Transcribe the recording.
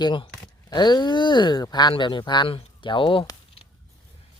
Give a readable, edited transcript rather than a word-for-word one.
ก่ง เออผ่านแบบนี้ผ่านเจ๋ว